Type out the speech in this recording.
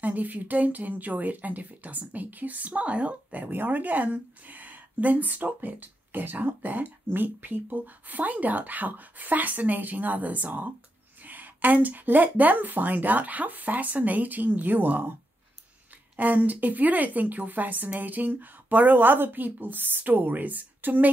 And if you don't enjoy it and if it doesn't make you smile, there we are again, then stop it. Get out there, meet people, find out how fascinating others are, and let them find out how fascinating you are. And if you don't think you're fascinating, borrow other people's stories to make